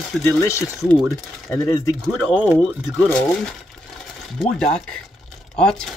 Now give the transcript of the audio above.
To delicious food, and it is the good old Buldak hot.